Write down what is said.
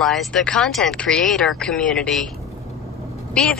The content creator community. Be